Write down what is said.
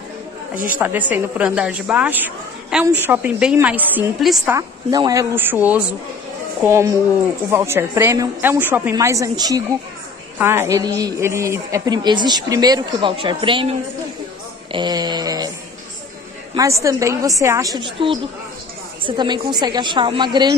A gente tá descendo pro andar de baixo. É um shopping bem mais simples, tá? Não é luxuoso como o Vautier Premium. É um shopping mais antigo, tá? Ele existe primeiro que o Vautier Premium. Mas também você acha de tudo. Você também consegue achar uma grande